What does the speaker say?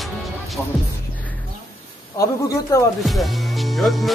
Abi bu göt de vardı işte. Göt mü?